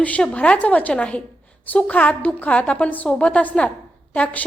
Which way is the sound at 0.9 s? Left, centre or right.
Left.